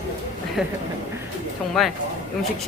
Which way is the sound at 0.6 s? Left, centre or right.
Centre.